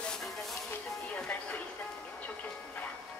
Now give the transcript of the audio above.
계속 이어갈 수 있었으면 좋겠습니다.